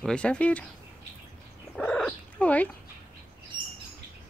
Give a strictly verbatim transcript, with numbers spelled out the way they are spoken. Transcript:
Oi, Safira. Oi.